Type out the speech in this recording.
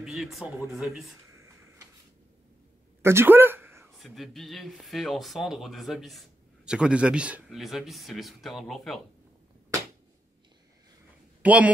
Billets de cendres des abysses. T'as dit quoi là? C'est des billets faits en cendres des abysses. C'est quoi des abysses? Les abysses, c'est les souterrains de l'enfer. Toi, mon